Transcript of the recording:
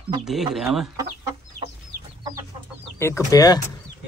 देख रहा मैं, एक पे।